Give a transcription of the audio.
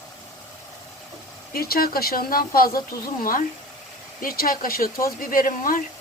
Bir çay kaşığından fazla tuzum var. Bir çay kaşığı toz biberim var.